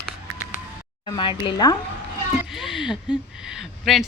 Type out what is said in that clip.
ಮಾಡಲಿಲ್ಲ ಫ್ರೆಂಡ್ಸ್.